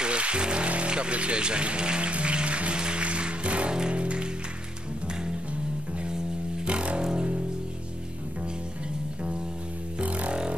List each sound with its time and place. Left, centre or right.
0.0 s music: right
6.6 s music: right
9.9 s music: right